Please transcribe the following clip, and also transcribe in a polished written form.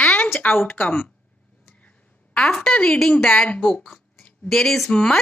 and outcome. After reading that book, there is much.